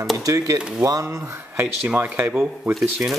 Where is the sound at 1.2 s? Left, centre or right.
Right.